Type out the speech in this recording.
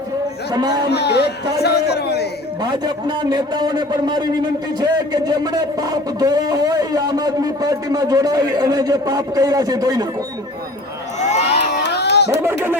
તમામ એક થાજો. ભાજપના નેતાઓને પણ મારી વિનંતી છે કે જેમણે પાપ ધોવા હોય એ આમ આદમી પાર્ટીમાં જોડાઈ અને જે પાપ કર્યા છે ધોઈ નાખો. બરોબર કે નહીં?